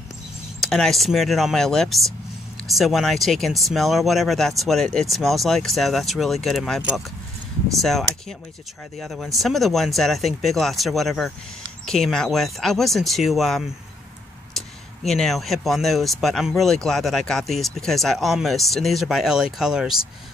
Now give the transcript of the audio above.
And I smeared it on my lips. So when I take and smell or whatever, that's what it smells like. So that's really good in my book. So I can't wait to try the other ones. Some of the ones that I think Big Lots or whatever came out with, I wasn't too, you know, hip on those. But I'm really glad that I got these because I almost, and these are by LA Colors.